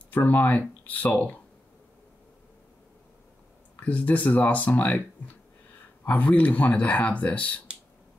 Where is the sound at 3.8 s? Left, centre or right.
Left.